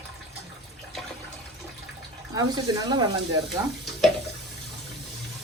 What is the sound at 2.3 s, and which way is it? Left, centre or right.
Speech, centre.